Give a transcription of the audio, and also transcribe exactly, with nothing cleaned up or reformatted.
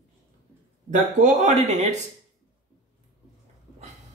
The coordinates.